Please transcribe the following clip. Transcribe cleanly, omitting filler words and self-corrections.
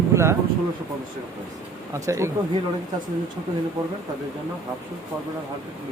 এগুলা 1650 টাকা প্রাইস। আচ্ছা, ছোট হিল অনেকে চাচ্ছে যে ছোট হিলে পরবেন, তাদের জন্য হাফ শুজ পরবেন আর হাফ।